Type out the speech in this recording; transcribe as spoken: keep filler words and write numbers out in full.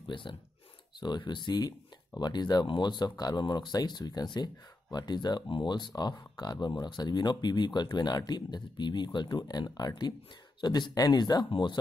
Equation. So if you see what is the moles of carbon monoxide, so we can say what is the moles of carbon monoxide. We know P V equal to N R T, that is P V equal to N R T. So this N is the moles of